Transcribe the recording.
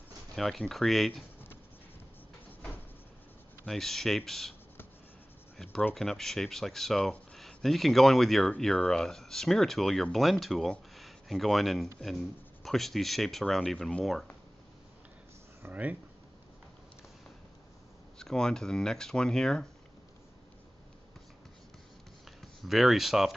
Now I can create nice shapes, nice broken up shapes like so. Then you can go in with your smear tool, your blend tool, and go in and push these shapes around even more. All right. Let's go on to the next one here. Very soft.